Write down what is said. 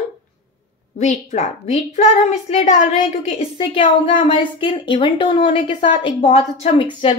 Wheat flour. Wheat flour हम इसलिए डाल रहे हैं क्योंकि इससे क्या होगा, हमारी skin even tone होने के साथ एक बहुत अच्छा मिक्सचर।